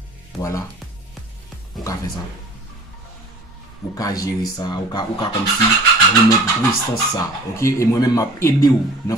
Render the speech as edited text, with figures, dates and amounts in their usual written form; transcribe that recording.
Vwala. Ou ka fè sa. Ou ka jere sa, ou ka kòmsi goumen pou prestans sa, ok? E mwen menm m ap ede w nan.